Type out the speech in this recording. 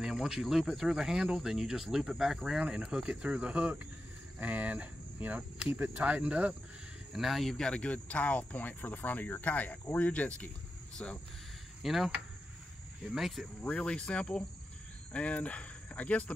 And then once you loop it through the handle, then you just loop it back around and hook it through the hook and, you know, keep it tightened up. And now you've got a good tie off point for the front of your kayak or your jet ski. So, you know, it makes it really simple. And I guess the